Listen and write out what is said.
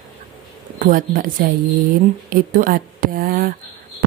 Buat Mbak Zain itu ada.